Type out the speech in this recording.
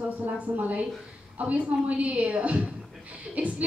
जस्तो लाग्छ मलाई। अब यसमा मैले एक्सप्लेन।